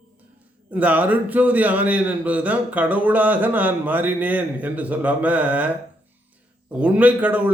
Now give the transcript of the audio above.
இந்த அருட்சோதி ஆனேன் என்பதுதான் கடவுளாக நான் மாறினேன் என்று சொல்லாமல் உண்மை கடவுள்.